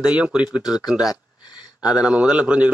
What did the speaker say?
இதையும் குறிப்பிட்டிருக்கின்றார். அதை நம்ம முதல்ல புரிஞ்சுக்கணும்.